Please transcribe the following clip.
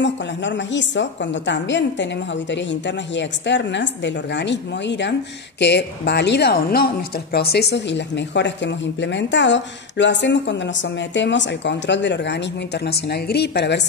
Con las normas ISO, cuando también tenemos auditorías internas y externas del organismo IRAM, que valida o no nuestros procesos y las mejoras que hemos implementado. Lo hacemos cuando nos sometemos al control del organismo internacional GRI para ver si